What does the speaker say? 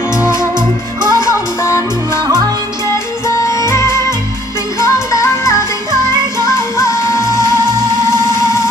Hoa không tàn là hoa in trên giấy, tình không tan là tình thấy trong mơ.